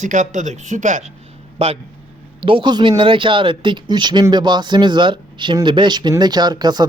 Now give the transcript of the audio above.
Katladık. Süper. Bak 9000 lira kar ettik. 3000 bir bahsimiz var. Şimdi 5000 de kar kasada.